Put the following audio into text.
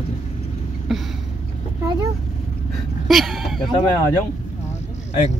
कहता मैं आ जाऊं।